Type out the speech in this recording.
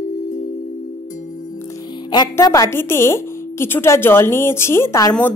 একটা বাটিতে কিছুটা জল নিয়েছি, তার মধ্যে।